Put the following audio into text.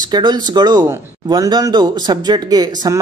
ಸ್ಕೆಡ್ಯೂಲ್ಸ್ಗಳು ಒಂದೊಂದು ಸಬ್ಜೆಕ್ಟ್ಗೆ.